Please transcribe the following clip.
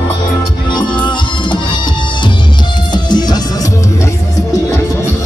Si vas a